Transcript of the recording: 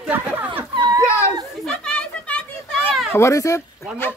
Yes! Isa pa, tita! What is it? One more.